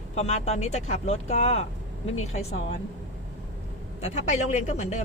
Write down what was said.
พอมาตอนนี้จะขับรถก็ไม่มีใครสอน แต่ถ้าไปโรงเรียนก็เหมือนเดิม